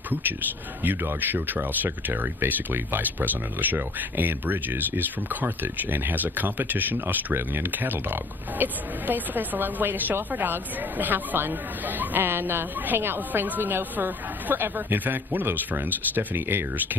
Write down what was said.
Pooches. UDog show trial secretary, basically vice president of the show, Ann Bridges, is from Carthage and has a competition Australian cattle dog. It's basically a way to show off our dogs and have fun and hang out with friends we know for forever. In fact, one of those friends, Stephanie Ayers, came